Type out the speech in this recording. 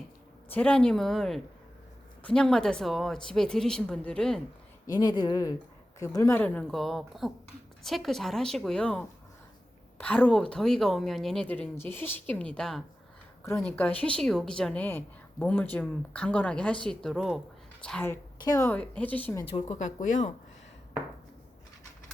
제라늄을 분양받아서 집에 들이신 분들은 얘네들 그 물 마르는 거 꼭 체크 잘 하시고요. 바로 더위가 오면 얘네들은 이제 휴식입니다. 그러니까 휴식이 오기 전에 몸을 좀 강건하게 할 수 있도록 잘 케어해 주시면 좋을 것 같고요.